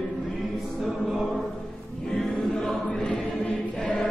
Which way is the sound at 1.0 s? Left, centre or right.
Centre.